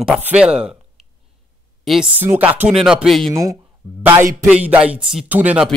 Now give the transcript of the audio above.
Nou pap fè l. E si nou ka tounen nan peyi nou, bay peyi Dayiti, tounen nan peyi.